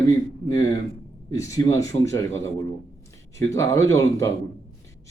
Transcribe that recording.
আমি এই শ্রীমার সংসারের কথা বলবো, সে তো আরও জ্বলন্ত আগুন।